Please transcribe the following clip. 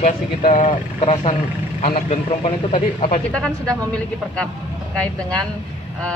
Kita kekerasan anak dan perempuan itu tadi apa? Kita kan sudah memiliki perkap terkait dengan